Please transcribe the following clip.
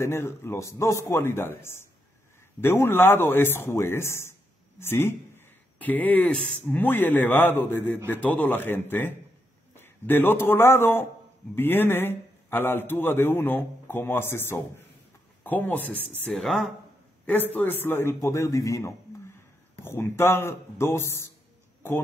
Tener las dos cualidades. De un lado es juez, ¿sí? Que es muy elevado de toda la gente. Del otro lado viene a la altura de uno como asesor. ¿Cómo será? Esto es el poder divino. Juntar dos.